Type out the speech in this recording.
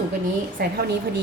สูงกว่านี้ใส่เท่านี้พอดี